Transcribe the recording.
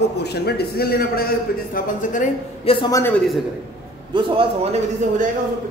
Question में decision लेना पड़ेगा कि प्रतिस्थापन से करें या सामान्य विधि से करें। जो सवाल सामान्य विधि से हो जाएगा उसमें।